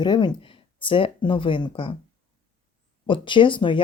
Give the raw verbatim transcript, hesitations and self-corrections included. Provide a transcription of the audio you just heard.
Гривень. Це новинка. От чесно, я.